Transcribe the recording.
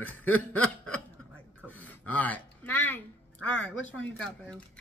I like coconut. All right. Mine. All right, which one you got, babe?